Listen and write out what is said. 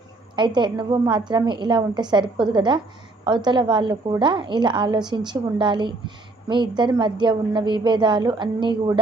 అయితే నువ్వు మాత్రమే ఇలా ఉంటే సరిపోదు కదా, అవతల వాళ్ళు కూడా ఇలా ఆలోచించి ఉండాలి. మీ ఇద్దరి మధ్య ఉన్న విభేదాలు అన్నీ కూడా.